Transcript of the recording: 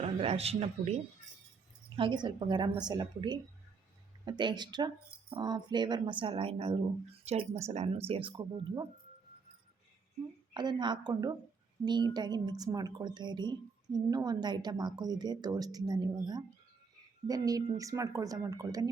ಅಂದರೆ ಅರಿಶಿನ ಪುಡಿ, ಹಾಗೆ ಸ್ವಲ್ಪ ಗರಂ ಮಸಾಲ ಪುಡಿ, ಮತ್ತು ಎಕ್ಸ್ಟ್ರಾ ಫ್ಲೇವರ್ ಮಸಾಲ ಏನಾದರೂ ಚಾಟ್ ಮಸಾಲನ್ನು ಸೇರಿಸ್ಕೋಬೋದು. ಅದನ್ನು ಹಾಕ್ಕೊಂಡು ನೀಟಾಗಿ ಮಿಕ್ಸ್ ಮಾಡ್ಕೊಳ್ತಾಯಿರಿ. ಇನ್ನೂ ಒಂದು ಐಟಮ್ ಹಾಕೋದಿದೆ, ತೋರಿಸ್ತೀನಿ ನಾನು ಇವಾಗ. ಇದನ್ನು ನೀಟ್ ಮಿಕ್ಸ್ ಮಾಡ್ಕೊಳ್ತಾ ಮಾಡ್ಕೊಳ್ತಾ.